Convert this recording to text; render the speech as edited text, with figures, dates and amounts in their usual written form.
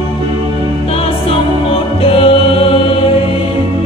Ta sống một đời.